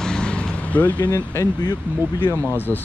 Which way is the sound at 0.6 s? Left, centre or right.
Left.